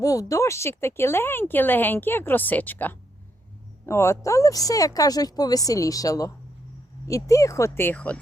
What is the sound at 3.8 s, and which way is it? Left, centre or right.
Speech, left.